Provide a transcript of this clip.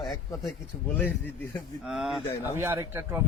এক কথায় কিছু বলে বিদায় না। আমি আরেকটা ট্রফি।